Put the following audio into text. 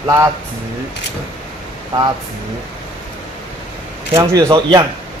拉直，拉直，贴上去的时候一样。